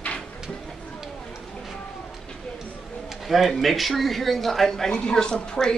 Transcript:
Okay, make sure you're hearing I need to hear some praise.